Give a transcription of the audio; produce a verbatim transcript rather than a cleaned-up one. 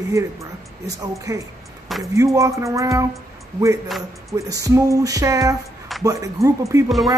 Hit it, bro. It's okay. But if you walking around with the with the smooth shaft, but the group of people around